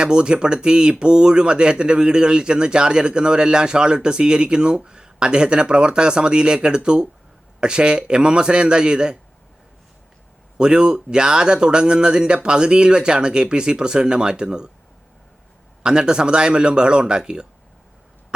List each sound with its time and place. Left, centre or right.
0.0 s a man's voice: centre
10.6 s speech: centre
15.8 s speech: centre